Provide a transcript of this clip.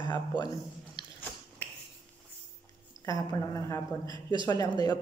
Kahapon. Kahapon lang ng hapon. Usually, ang day off.